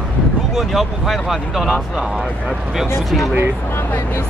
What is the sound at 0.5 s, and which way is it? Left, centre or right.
Speech, centre.